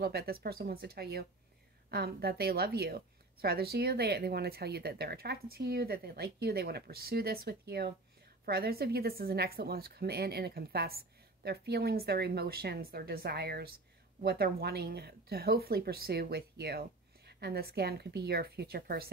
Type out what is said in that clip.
Bit. This person wants to tell you that they love you. So others of you, they want to tell you that they're attracted to you, that they like you, they want to pursue this with you. For others of you, this is an excellent one to come in and confess their feelings, their emotions, their desires, what they're wanting to hopefully pursue with you. And this, again, could be your future person.